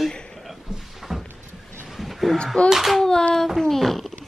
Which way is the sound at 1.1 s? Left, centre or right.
Centre.